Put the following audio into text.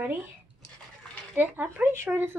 Ready? I'm pretty sure this